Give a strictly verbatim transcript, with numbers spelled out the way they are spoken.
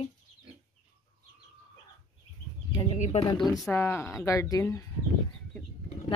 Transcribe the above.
Yan yung iba nandoon sa garden.